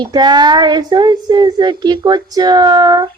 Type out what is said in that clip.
মিঠা, এসো এসো এসো, কি করছো?